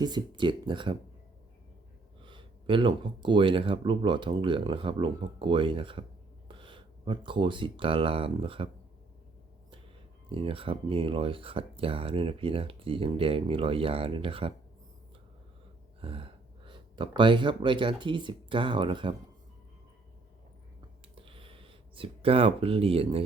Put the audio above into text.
ที่17นะครับ เป็นหลวงพ่อกลวยนะครับ รูปหล่อทองเหลืองนะครับ หลวงพ่อกลวยนะครับ วัดโคสิตารามนะครับ นี่นะครับ มีรอยขัดยาด้วยนะพี่นะสีแดงๆมีรอยยาด้วยนะครับ ต่อไปครับรายการที่19นะครับ19เป็นเหรียญนะ